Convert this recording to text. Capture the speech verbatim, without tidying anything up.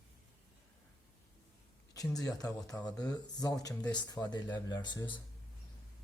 İkinci yataq otağıdır. Zal kimi də istifadə edə bilərsiniz.